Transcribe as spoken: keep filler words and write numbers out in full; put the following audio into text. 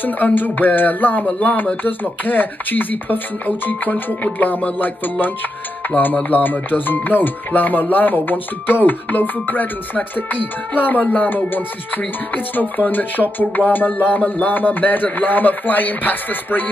And underwear. Llama, llama does not care. Cheesy puffs and O T crunch. What would llama like for lunch? Llama, llama doesn't know. Llama, llama wants to go. Loaf of bread and snacks to eat. Llama, llama wants his treat. It's no fun at Shoporama. Llama, llama, mad at llama. Flying pasta, spraying.